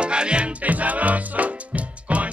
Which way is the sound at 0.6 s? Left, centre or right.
Right.